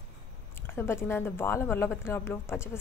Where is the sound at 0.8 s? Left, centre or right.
Centre.